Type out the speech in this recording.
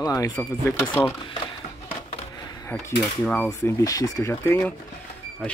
Lá, só pra dizer, pessoal, aqui ó, tem lá os MBX que eu já tenho.